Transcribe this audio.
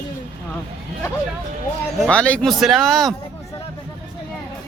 വാലൈക്കും അസ്സലാം.